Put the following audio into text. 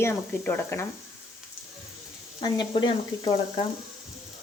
നമുക്ക് ഇട്ട് കൊടുക്കണം. മഞ്ഞൾപ്പൊടി നമുക്ക് ഇട്ട് കൊടുക്കാം.